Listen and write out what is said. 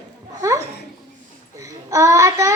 हां, आता.